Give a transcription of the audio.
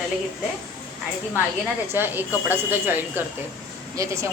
घेतले आणि ती मागे ना त्याच्या एक कपडासुद्धा जॉईन करते, म्हणजे त्याच्या.